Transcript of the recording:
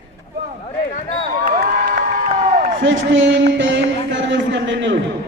16-10, service continue.